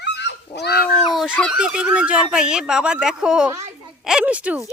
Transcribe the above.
ও সত্যি তো এখানে জলপাই। এ বাবা দেখো, এই মিষ্টু।